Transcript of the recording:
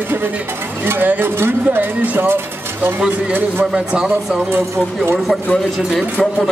Wenn ich in eure Münder reinschaue, dann muss ich jedes Mal meinen Zahnarzt anrufen und die olfaktorische Nebenkomponente.